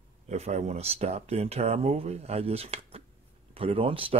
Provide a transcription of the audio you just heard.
If I want to stop the entire movie, I just put it on stop.